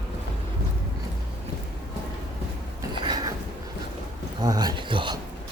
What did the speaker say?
아, 이거.